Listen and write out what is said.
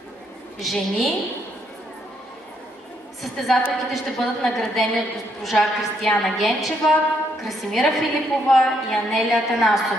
Жени. Състезателките ще бъдат наградени от госпожа Кристияна Генчева, Красимира Филипова и Анелия Атанасова.